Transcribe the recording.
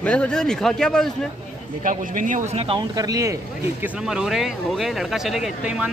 मैंने सोचा था लिखा क्या भाई उसमें? लिखा कुछ भी नहीं है, उसने काउंट कर लिए कि 21 नंबर हो रहे हो गए, लड़का चले गया, इतना ही मान।